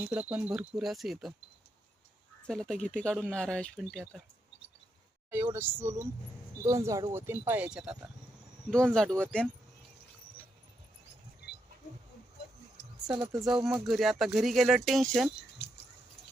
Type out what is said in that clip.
इकडं पण भरपूर असं येतं. चला तर घेते काढून नारळाची फंटी आता. एवढं सोलून दोन झाडू होते न पायाच्यात आता दोन झाडू होते. चला तर जाऊ मग घरी. आता घरी गेलं टेन्शन.